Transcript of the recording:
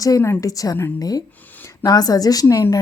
Chain అంటించానండి. నా suggestion ఏంటంటే.